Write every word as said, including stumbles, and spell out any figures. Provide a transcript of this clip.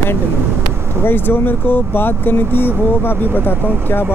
And में। तो guys जो मेरे को बात करनी थी वो मैं अभी बताता हूँ क्या बात।